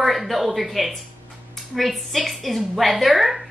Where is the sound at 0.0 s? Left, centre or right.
Centre.